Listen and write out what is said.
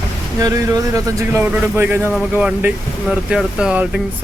ഇനി ഒരു 20-25 കിലോമീറ്റർ കൂടി പോയി കഴിഞ്ഞാൽ നമുക്ക് വണ്ടി നിർത്തി അടുത്ത ഹാൾട്ടിങ്.